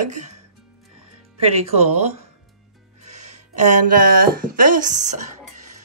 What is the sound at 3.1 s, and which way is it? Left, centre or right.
Music, right.